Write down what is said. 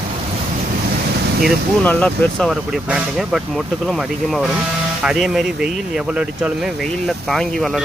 இது பூ நல்லா பெருசாக வரக்கூடிய பிளான்ட்டுங்க. பட் மொட்டுக்களும் அதிகமாக வரும். அதேமாதிரி வெயில் எவ்வளோ அடித்தாலுமே வெயிலில் தாங்கி வளர.